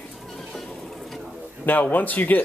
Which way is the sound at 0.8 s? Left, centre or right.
Centre.